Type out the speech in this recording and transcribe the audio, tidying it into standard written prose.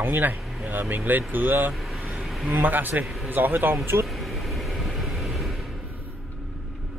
Nóng như này mình lên cứ mắc AC, gió hơi to một chút.